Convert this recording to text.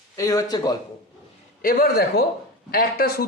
এই হচ্ছে গল্প। এবার দেখো একটা।